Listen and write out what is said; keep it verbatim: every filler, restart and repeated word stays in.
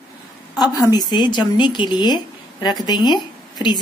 अब हम इसे जमने के लिए रख देंगे फ्रीजर।